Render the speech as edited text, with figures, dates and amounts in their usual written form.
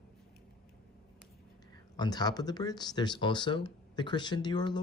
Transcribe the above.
On top of the bridge, there's also the Christian Dior logo.